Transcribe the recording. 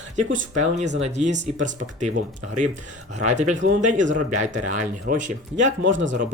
Якусь впевненість за надійність і перспективу гри. Грайте 5 хвилин в день і заробляйте реальні гроші. Як можна заробити?